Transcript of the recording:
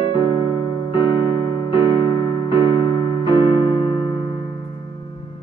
(no speech)